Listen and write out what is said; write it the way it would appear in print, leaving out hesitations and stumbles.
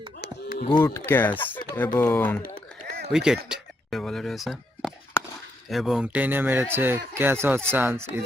Good catch এবং wicket বলে রয়েছে এবং টেনে মেরেছে, ক্যাচ হওয়ার চান্স।